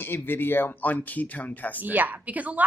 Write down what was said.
A video on ketone testing. Yeah, because a lot